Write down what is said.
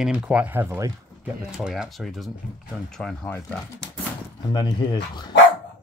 Him quite heavily, get the toy out so he doesn't go and try and hide that. And then he hears.